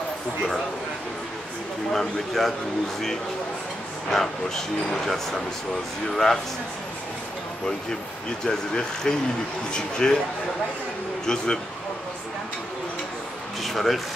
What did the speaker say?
خوب دارن کار می‌کنن. این مملکت موزیک، نقاشی، مجسمه سازی، رقص، با اینکه یه جزیره خیلی کوچیکه، جزو کشورهای.